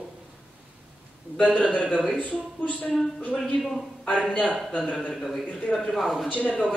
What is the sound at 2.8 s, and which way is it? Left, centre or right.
Speech, left.